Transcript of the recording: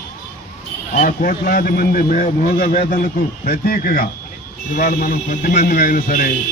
ఆ కోట్లాది మంది మోగ వేదనకు ప్రతీకగా ఇవాళ మనం కొద్ది మంది అయినా సరే.